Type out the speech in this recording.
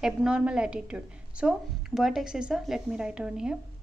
Abnormal attitude. So vertex is the, let me write down here.